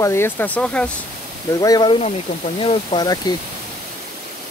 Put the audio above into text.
De estas hojas les voy a llevar uno a mis compañeros para que.